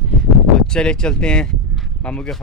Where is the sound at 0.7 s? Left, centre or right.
Left.